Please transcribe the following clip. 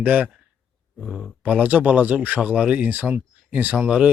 Balaca-balaca uşaqları, insanları.